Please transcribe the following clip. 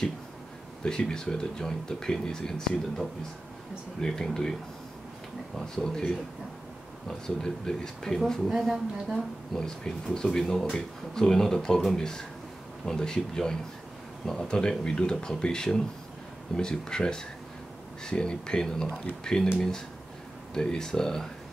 Hip. The hip is where the joint, the pain is. You can see the dog is reacting to it. So okay. So that is painful. Lie down, lie down. No, it's painful. So we know, okay. So we know the problem is on the hip joint. Now after that, we do the palpation. That means you press, see any pain or not. If pain, that means there is a